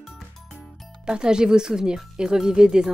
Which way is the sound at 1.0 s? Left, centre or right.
Centre.